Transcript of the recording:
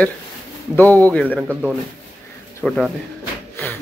दो वो गिर देना अंकल, दो ने छोटे वाले।